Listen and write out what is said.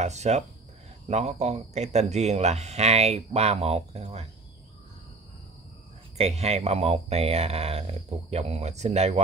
Shop. Nó có cái tên riêng là 231 các bạn. Cây 231 này thuộc dòng Shindaiwa.